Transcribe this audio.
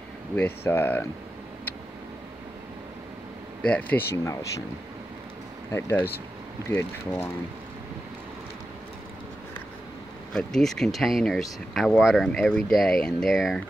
with that fish emulsion. That does good for them. But these containers, I water them every day, and they're